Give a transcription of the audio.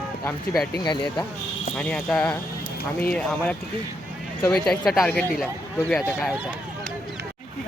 आमची बॅटिंग आली आता आणि आता आम्हाला किती 44चा टार्गेट दिला आहे. बघूया आता काय होतं.